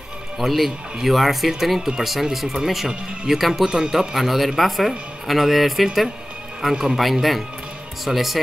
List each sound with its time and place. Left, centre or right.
0.4 s a man's voice: centre
3.6 s speech: centre
4.1 s a man's voice: centre
6.7 s speech: centre
7.0 s a man's voice: centre